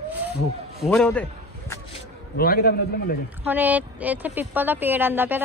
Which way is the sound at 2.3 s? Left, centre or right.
Left.